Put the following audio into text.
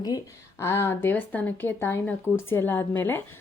ಆ ದೇವಸ್ಥಾನಕ್ಕೆ ತಾಯಿನ ಕೂರಿಸಿ ಎಲ್ಲ ಆದಮೇಲೆ.